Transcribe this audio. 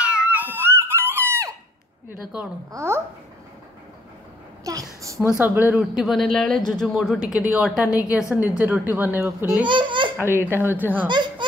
ଏଇଟା କ'ଣ? ମୁଁ ସବୁବେଳେ ରୁଟି ବନେଇଲା ବେଳେ ଜୁଜୁ ମୋଠୁ ଟିକେ ଟିକେ ଅଟା ନେଇକି ଆସେ, ନିଜେ ରୁଟି ବନେଇବ ବୋଲି। ଆଉ ଏଇଟା ହେଉଛି, ହଁ।